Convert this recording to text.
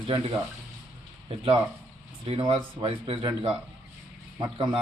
ప్రెసిడెంట్గా ఎడ్ల శ్రీనివాస్, వైస్ ప్రెసిడెంట్గా మట్కం.